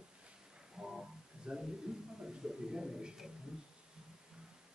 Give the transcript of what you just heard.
Is that, I thought you spoke, you had me.